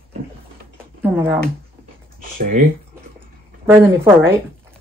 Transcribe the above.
Oh my god. See? Better than before, right?